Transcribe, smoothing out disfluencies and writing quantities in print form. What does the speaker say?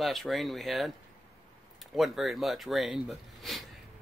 Last rain we had, wasn't very much rain, but.